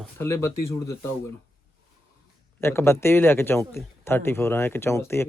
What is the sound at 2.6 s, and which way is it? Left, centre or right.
Speech, centre.